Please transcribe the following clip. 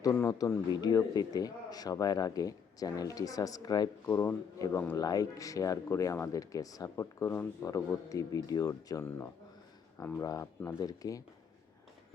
নতুন নতুন ভিডিও পেতে সবার আগে চ্যানেলটি সাবস্ক্রাইব করুন এবং লাইক শেয়ার করে আমাদেরকে সাপোর্ট করুন। পরবর্তী ভিডিওর জন্য আমরা আপনাদেরকে।